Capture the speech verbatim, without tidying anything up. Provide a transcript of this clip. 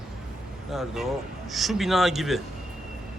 Nerede o? Şu bina gibi.